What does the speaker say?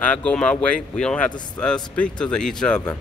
I go my way. We don't have to speak to each other.